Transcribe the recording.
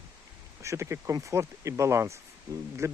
Що таке комфорт і баланс? Для